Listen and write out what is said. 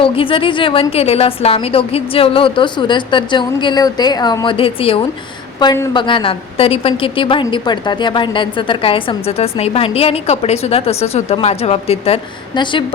दोघी जरी जेवण केलेलं असलं, आम्ही दोघीच जेवलो होतो, सूरज तर जेवून गेले होते मध्येच येऊन. पण बघा ना, तरी पण किती भांडी पडतात. या भांड्यांचं तर काय समजतच नाही. भांडी आणि कपडेसुद्धा तसंच होतं माझ्या बाबतीत तर. नशीब.